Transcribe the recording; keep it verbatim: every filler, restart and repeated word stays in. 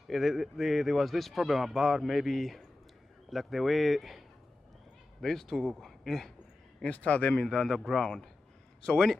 There, there, there was this problem about maybe like the way they used to install them in the underground. So when